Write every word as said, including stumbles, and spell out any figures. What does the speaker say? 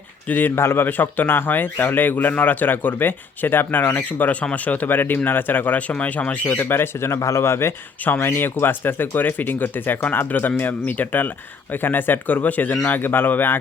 যদি ভালোভাবে শক্ত না হয় তাহলে এগুলো নড়াচড়া করবে, সেটা আপনার অনেক বড় সমস্যা হতে পারে, ডিম নাড়াচাড়া করার সময় সমস্যা হতে পারে। সেজন্য ভালোভাবে সময় নিয়ে খুব আস্তে আস্তে করে ফিটিং করতেছে। এখন আর্দ্রতা মিটারটা ওইখানে সেট করব, সেজন্য আগে ভালোভাবে।